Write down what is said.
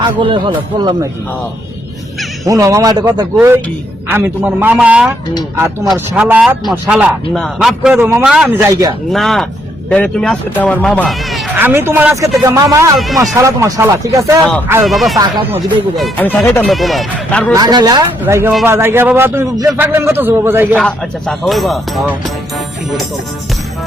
পাগলের হলো করলাম নাকি? শুনো মামা, একটা কথা কই, আমি তোমার মামা আর তোমার শালা তোমার শালা। না। মাফ করে দাও মামা, আমি যাই গা। না, তাহলে তুমি আজকে তো আমার মামা। আমি তোমার আজকে থেকে মামা আর তোমার শালা তোমার শালা, ঠিক আছে? হ্যাঁ। আর বাবা চা খা, তোমার বিদায় করে দাও। আমি চা খাইতাম না তোমার। তারপর না খাইলা যাইগা বাবা, যাইগা বাবা, তুমি বিরাট পাগলামি করতেছো বাবা, যাইগা। আচ্ছা, চা খাওয়াইবা? হ্যাঁ। ঠিক আছে, চলো।